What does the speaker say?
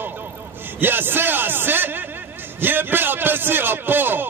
ya CAC, ye mpe apesi rapport.